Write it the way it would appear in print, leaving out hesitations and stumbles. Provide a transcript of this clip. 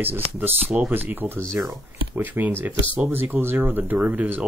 The slope is equal to 0, which means if the slope is equal to 0, the derivative is